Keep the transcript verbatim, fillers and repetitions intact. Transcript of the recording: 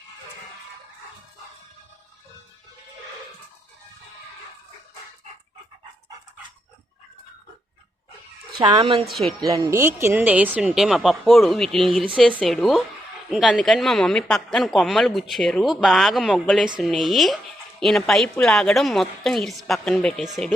చామంతి చెట్లు అండి, కింద వేసుంటే మా పప్పోడు వీటిని ఇరిసేసాడు. ఇంకా అందుకని మా మమ్మీ పక్కన కొమ్మలు గుచ్చారు, బాగా మొగ్గలేసి ఉన్నాయి. ఈయన పైపు లాగడం మొత్తం ఇరిసి పక్కన పెట్టేశాడు.